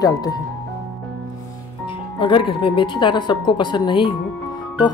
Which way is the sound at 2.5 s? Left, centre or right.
Centre.